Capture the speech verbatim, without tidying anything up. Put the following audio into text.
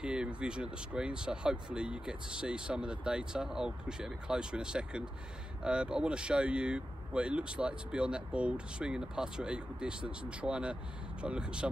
Here in vision of the screen, so hopefully you get to see some of the data. I'll push it a bit closer in a second, uh, but I want to show you what it looks like to be on that board, swinging the putter at equal distance and trying to try to look at some.